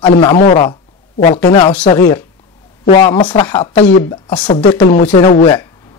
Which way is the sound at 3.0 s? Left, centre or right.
Centre.